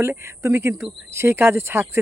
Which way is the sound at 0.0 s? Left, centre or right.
Right.